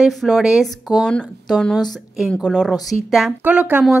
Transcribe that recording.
De flores con tonos en color rosita. Colocamos